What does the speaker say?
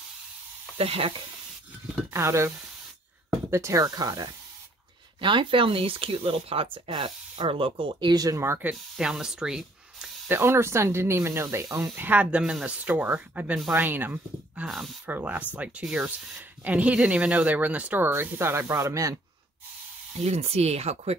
the heck out of the terracotta. Now, I found these cute little pots at our local Asian market down the street. The owner's son didn't even know they had them in the store. I've been buying them for the last like 2 years, and he didn't even know they were in the store. He thought I brought them in. You can see how quick